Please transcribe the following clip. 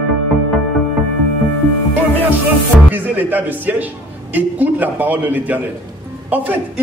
Première chose pour briser l'état de siège, écoute la parole de l'Éternel. En fait,